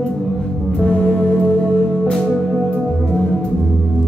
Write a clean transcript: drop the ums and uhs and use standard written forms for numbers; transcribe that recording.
(no speech)